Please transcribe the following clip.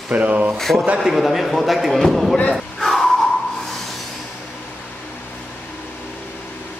Pero juego táctico también, juego táctico, no todo fuerza.